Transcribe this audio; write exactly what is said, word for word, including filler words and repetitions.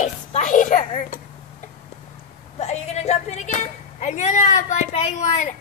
A spider. But are you gonna jump in again? I'm gonna play penguin.